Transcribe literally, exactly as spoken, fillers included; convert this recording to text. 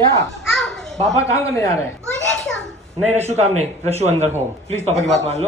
क्या पापा काम करने जा रहे हैं? नहीं रशु काम नहीं, रशु अंदर होम। प्लीज पापा की बात मान लो।